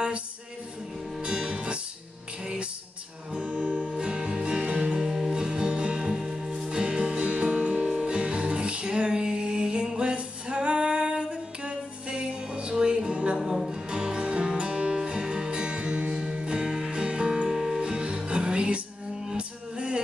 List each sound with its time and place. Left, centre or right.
1.2 s music: right
3.4 s music: right
5.0 s music: centre
5.3 s music: right
6.0 s music: centre
6.7 s music: right
7.9 s music: right
8.2 s music: right
8.8 s female singing: right
13.7 s music: right
16.5 s music: right
16.9 s music: right
17.5 s music: centre
18.0 s music: right